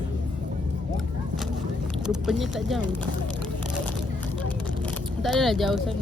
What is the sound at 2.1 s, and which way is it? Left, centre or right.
Speech, centre.